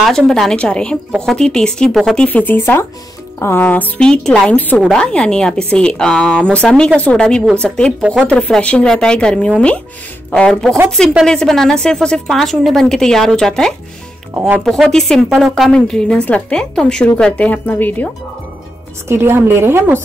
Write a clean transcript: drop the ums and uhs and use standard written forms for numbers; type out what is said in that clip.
आज हम बनाने जा रहे हैं बहुत ही टेस्टी, बहुत ही फिजी सा sweet lime soda, यानी आप इसे मौसमी का सोडा भी बोल सकते हैं। बहुत रिफ्रेशिंग रहता है गर्मियों में और बहुत सिंपल है इसे बनाना, सिर्फ और सिर्फ 5 मिनट में बनके तैयार हो जाता है और बहुत ही सिंपल और कम इंग्रेडिएंट्स लगते हैं। तो हम शुरू करते हैं अपना वीडियो। इसके लिए हम ले रहे हैं।